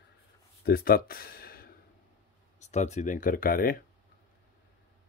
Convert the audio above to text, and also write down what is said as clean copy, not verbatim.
Testat stații de încărcare.